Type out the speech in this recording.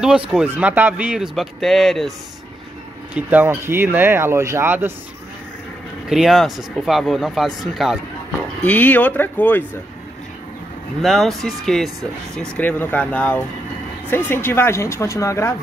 Duas coisas, matar vírus, bactérias que estão aqui, né, alojadas. Crianças, por favor, não façam isso em casa. E outra coisa, não se esqueça, se inscreva no canal, você incentiva a gente a continuar gravando.